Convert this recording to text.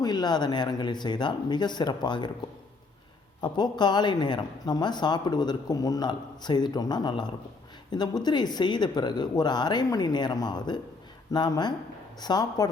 இல்லாத நேரங்களில் செய்தால் மிக சிறப்பாக இருக்கும். அப்போது காலை நேரம் நம்ம சாப்பிடுவதற்கு முன்னால் செய்துட்டோம்னா நல்லாயிருக்கும். இந்த முத்திரையை செய்த பிறகு ஒரு அரை மணி நேரமாவது நாம் சாப்பாடு.